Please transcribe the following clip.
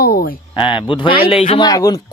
হ্যাঁ, বুধ পাইলে এই সময় আগুন।